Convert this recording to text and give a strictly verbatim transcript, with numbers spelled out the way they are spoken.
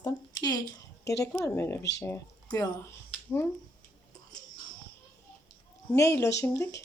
Hiç. Gerek var mı öyle bir şeye? Yok. Hı? Neyle o şimdik?